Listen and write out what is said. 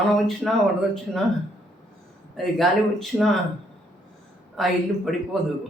వాన వచ్చినా వరద వచ్చినా అది గాలి వచ్చినా ఆ ఇల్లు పడిపోదు.